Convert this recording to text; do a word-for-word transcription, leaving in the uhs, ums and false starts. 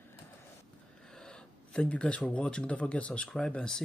Thank you guys for watching. Don't forget to subscribe and see.